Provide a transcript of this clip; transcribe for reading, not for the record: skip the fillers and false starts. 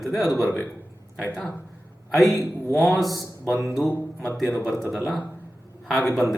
ಅದು ಬರಬೇಕು, ಆಯಿತಾ? I was ಬಂದು ಮತ್ತೇನು ಬರ್ತದಲ್ಲ, ಹಾಗೆ ಬಂದರೆ.